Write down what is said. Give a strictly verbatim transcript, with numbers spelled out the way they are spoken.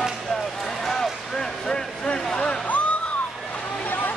Out, out, Trent, Trent, Trent, Trent.